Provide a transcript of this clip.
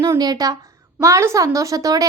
ഉണ്ണിയേട്ടാ. മാളു സന്തോഷത്തോടെ.